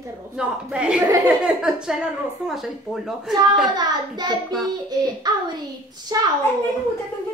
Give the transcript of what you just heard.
No, beh, non c'è l'arrosto, ma c'è il pollo. Ciao da Debbie e Auri, ciao! Benvenute, benvenuti.